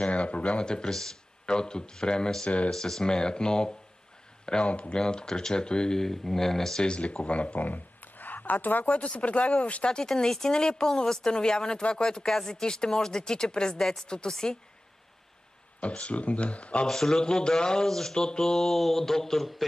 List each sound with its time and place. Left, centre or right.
0.0 s speech: left
0.7 s a woman's voice: centre
2.4 s speech: left
2.7 s a woman's voice: centre; by 4.9 s left
4.9 s a woman's voice: centre
5.9 s speech: centre
6.8 s speech: left
7.6 s a sound: left
8.9 s speech: left
9.8 s a woman's voice: centre
13.7 s speech: centre
14.0 s a woman's voice: centre
15.8 s speech: left
16.8 s speech: centre